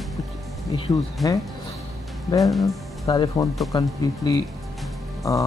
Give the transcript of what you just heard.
कुछ इश्यूज़ हैं। सारे फ़ोन तो कम्प्लीटली।